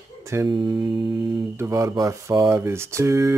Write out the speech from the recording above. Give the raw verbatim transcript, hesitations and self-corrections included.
ten divided by five is two.